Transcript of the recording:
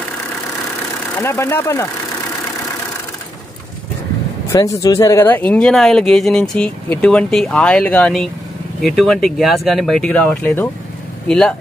అన్న బండి ఆపన్నా. ఫ్రెండ్స్ చూశారు కదా, engine oil gauge నుంచి ఎటువంటి ఆయిల్ కానీ ఎటువంటి గ్యాస్ కానీ బయటికి రావట్లేదు. ఇలా.